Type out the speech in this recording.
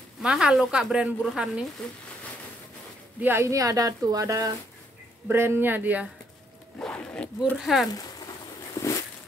Mahal loh Kak brand Burhan nih tuh. Dia ini ada tuh, ada brandnya dia. Burhan.